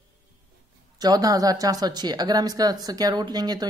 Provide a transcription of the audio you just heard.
14,406। अगर हम इसका स्क्वायर रूट लेंगे तो।